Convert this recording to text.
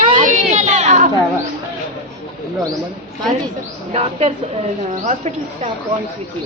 Doctors, hospital staff wants with you.